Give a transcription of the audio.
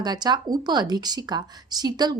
विभागाच्या उपअधीक्षिका शीतल.